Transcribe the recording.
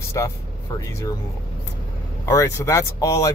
Stuff for easy removal. All right, so that's all I've